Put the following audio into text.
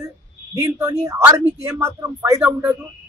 దీంతో ఆర్మీకి ఏమాత్రం ఫైదా ఉండదు.